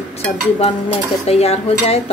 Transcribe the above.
सब्जी बनने के तैयार हो जाए।